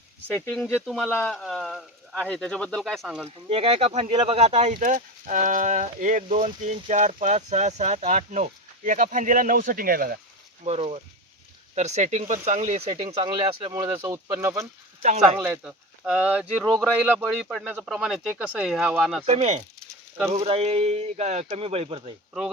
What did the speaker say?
Setting जे तुम्हाला आहे त्याच्याबद्दल काय सांगाल तुम्ही? एका एका फांदीला बघा आता इथं 1, 2, 3, 4, 5, 6, 7, 8, 9, एका फांदीला 9 सेटिंग आहे बघा. बरोबर. तर सेटिंग पण चांगली आहे. सेटिंग चांगले असल्यामुळे त्याचं उत्पन्न पण चांगलं आहे. चांगलं येतं. जे रोगराईला बळी पडण्याचं प्रमाण आहे ते कसं आहे ह्या वाहनाचं? कमी आहे. कमी. रोगराई कमी बळी पडत आहे. रोग.